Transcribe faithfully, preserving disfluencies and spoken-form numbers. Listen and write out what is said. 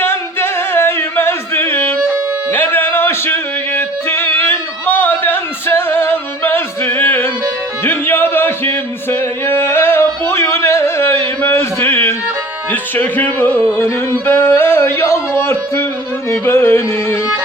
Değmezdim. Neden aşık ettin madem sevmezdin? Dünyada kimseye boyun eğmezdin. Diz çöküp önünde yalvarttın beni.